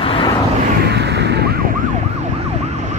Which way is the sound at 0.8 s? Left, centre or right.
Right.